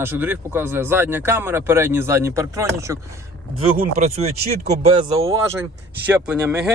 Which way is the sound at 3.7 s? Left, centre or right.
Right.